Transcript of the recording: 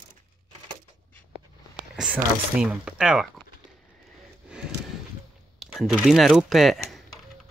Sam snimam. Evo ovako. Dubina rupe.